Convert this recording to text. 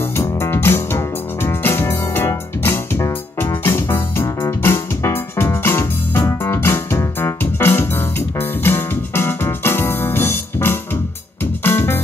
(no speech)